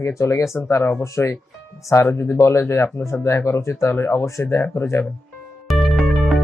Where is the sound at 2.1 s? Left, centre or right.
Left.